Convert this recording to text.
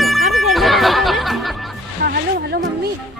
हाँ, घर में। हाँ, hello, hello mummy.